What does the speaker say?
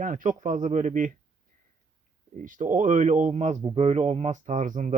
Yani çok fazla böyle bir işte o öyle olmaz, bu böyle olmaz tarzında.